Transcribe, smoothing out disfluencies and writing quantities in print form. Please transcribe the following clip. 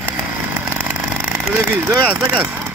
Cadê, filho? Dá gás, dá gás.